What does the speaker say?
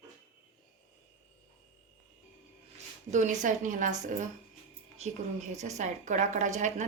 दोन्ही साईडने ह्याला असं हे करून घ्यायचं. साईड कडा कडा ज्या आहेत ना.